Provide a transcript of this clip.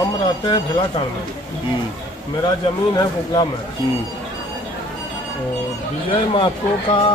हम रहते हैं भेलाटांड़ में, मेरा जमीन है बुगला में। और विजय महतो का